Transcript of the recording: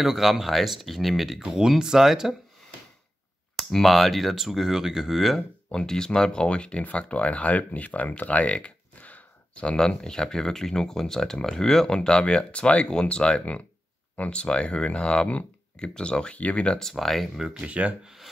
Parallelogramm heißt, ich nehme mir die Grundseite mal die dazugehörige Höhe und diesmal brauche ich den Faktor 1/2 nicht beim Dreieck, sondern ich habe hier wirklich nur Grundseite mal Höhe und da wir zwei Grundseiten und zwei Höhen haben, gibt es auch hier wieder zwei mögliche